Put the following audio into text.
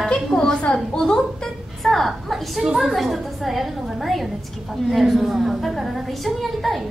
結構さ、踊ってさ、まあ、一緒にファンの人とさやるのがないよね、チキパって。だからなんか一緒にやりたいよ。